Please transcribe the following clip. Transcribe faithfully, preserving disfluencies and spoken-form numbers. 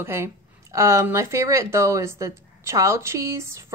Okay. Um, my favorite though is the child cheese.